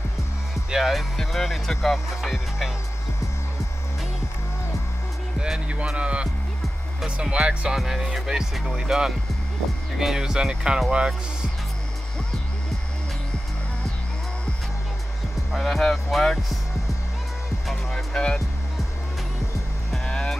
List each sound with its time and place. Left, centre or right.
0.7 s speech: centre
5.4 s music: centre
7.7 s music: centre
15.5 s speech: centre
17.9 s music: centre
20.1 s music: centre